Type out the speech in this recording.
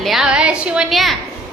Shivanya.